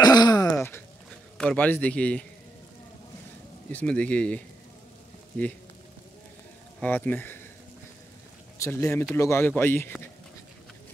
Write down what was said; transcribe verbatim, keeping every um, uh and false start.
और बारिश देखिए, ये इसमें देखिए, ये ये हाथ में। चल रहे हैं मित्र लोग आगे को आइए।